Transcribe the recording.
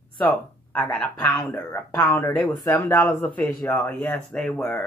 So I got a pounder. They were $7 a fish, y'all. Yes, they were.